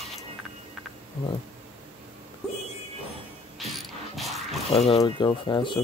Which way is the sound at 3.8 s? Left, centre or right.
Centre.